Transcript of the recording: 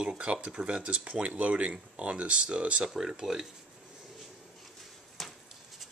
Little cup to prevent this point loading on this separator plate.